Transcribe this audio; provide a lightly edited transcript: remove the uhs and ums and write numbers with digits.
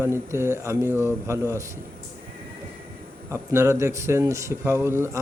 মেহরবানিতে আমিও ভালো আছি। আপনারা দেখছেন শিফাউল।